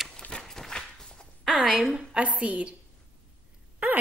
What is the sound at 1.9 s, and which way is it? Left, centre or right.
Speech, right.